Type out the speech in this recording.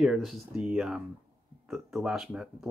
Here, this is the last